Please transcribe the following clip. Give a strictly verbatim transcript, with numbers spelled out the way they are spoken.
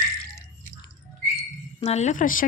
നല്ല ഫ്രഷ്.